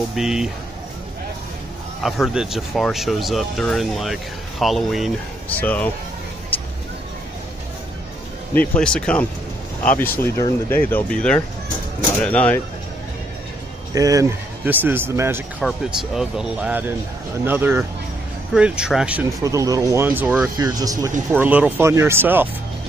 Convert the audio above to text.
I've heard that Jafar shows up during like Halloween, so neat place to come. Obviously during the day they'll be there, not at night. And this is the Magic Carpets of Aladdin, another great attraction for the little ones, or if you're just looking for a little fun yourself.